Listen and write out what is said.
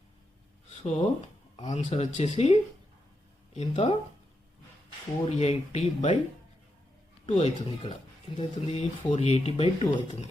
So answer వచ్చేసి ఎంత? 480/2 అవుతుంది. ఇక్కడ ఎంత అవుతుంది? 480/2 అవుతుంది.